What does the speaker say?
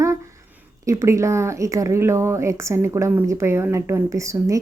ఇప్పుడు ఇలా ఈ కర్రీలో ఎగ్స్ అన్నీ కూడా మునిగిపోయినట్టు అనిపిస్తుంది.